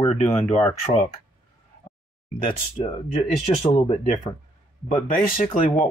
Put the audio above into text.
We're doing to our truck. It's just a little bit different. But basically what